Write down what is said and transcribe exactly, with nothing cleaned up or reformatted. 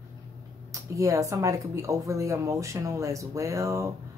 Yeah, somebody could be overly emotional as well.